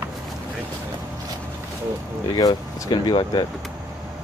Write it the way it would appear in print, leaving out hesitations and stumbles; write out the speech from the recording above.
There you go. It's gonna be like that.